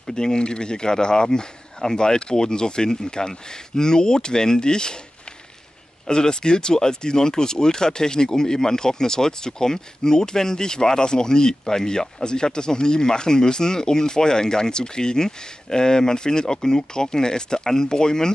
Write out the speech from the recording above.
Bedingungen, die wir hier gerade haben, am Waldboden so finden kann. Notwendig, also das gilt so als die Nonplusultra-Technik, um eben an trockenes Holz zu kommen. Notwendig war das noch nie bei mir. Also ich habe das noch nie machen müssen, um ein Feuer in Gang zu kriegen. Man findet auch genug trockene Äste an Bäumen.